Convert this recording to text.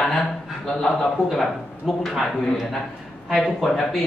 นะเราพูดกันแบบลูกผู้ชายคุยกันนะให้ทุกคน happy.